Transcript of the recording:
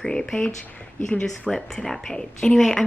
Create page, you can just flip to that page. Anyway, I'm